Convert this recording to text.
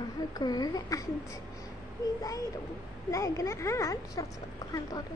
Grow, and these they're gonna hatch. That's quite a lot.